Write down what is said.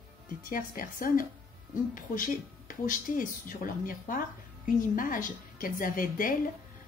Des tierces personnes ont projeté sur leur miroir une image qu'elles avaient d'elles.